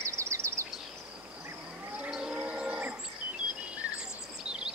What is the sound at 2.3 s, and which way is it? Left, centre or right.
Livestock, centre.